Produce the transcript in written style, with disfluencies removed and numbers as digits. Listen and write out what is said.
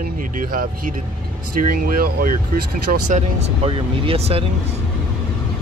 You do have heated steering wheel, all your cruise control settings, all your media settings.